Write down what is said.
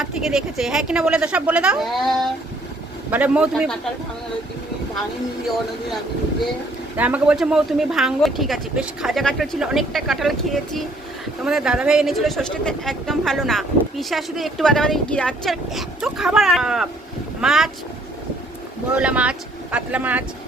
থেকে দেখেছে, হ্যাঁ কিনা বলে দাও, সব বলে দাও। হ্যাঁ। বলে মৌ তুমি কাঁঠাল ভাঙলো, তুমি ভাঙিনি অন্যদিন আমি নিজে। তা আমাকে বলছে মৌ তুমি ভাঙো, ঠিক আছে। বেশ খাজা কাঁঠাল ছিল, অনেকটা কাঁঠাল খেয়েছি। তোমাদের দাদাভাই এনেছিল ষষ্ঠীতে, একদম ভালো না। পিসা শুধু একটু বাদা বাদা গিয়ে যাচ্ছে। আর এত খাবার, মাছ, মোরলা মাছ, পাতলা মাছ।